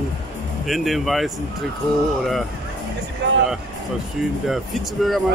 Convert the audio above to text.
In dem weißen Trikot oder ja, Kostüm der Vizebürgermeister.